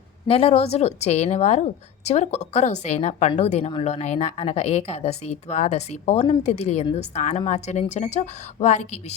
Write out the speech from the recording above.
నెల రోజులు చేయని వారు చివరకు ఒక్కరోజైనా పండుగ దినంలోనైనా అనగా ఏకాదశి, ద్వాదశి, పౌర్ణమి తిథులు యందు స్నానమాచరించినచో వారికి.